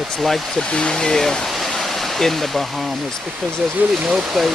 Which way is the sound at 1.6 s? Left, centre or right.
Centre.